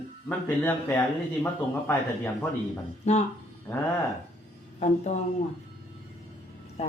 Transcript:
มันเป็นเรื่องแปลกอยู่ที่มาตรงกับป้ายทะเบียนพอดีมัน เนาะ เออ ฝันต่องวด